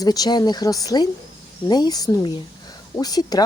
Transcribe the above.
Звичайних рослин не існує. Усі.